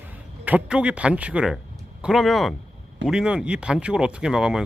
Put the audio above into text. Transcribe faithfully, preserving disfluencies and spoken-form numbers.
저쪽이 반칙을 해. 그러면 우리는 이 반칙을 어떻게 막으면